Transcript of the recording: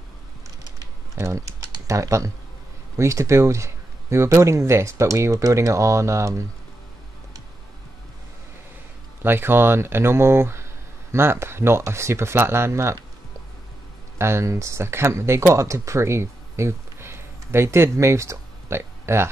Hang on, damn it, button. We used to build, we were building this, but we were building it on, like on a normal map, not a super flat land map. And the camp, they got up to pretty, they did most, like,